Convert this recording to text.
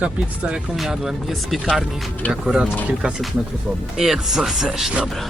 Pizza, jaką jadłem, jest z piekarni. I akurat kilkaset metrów od nas. Jedz co chcesz, dobra.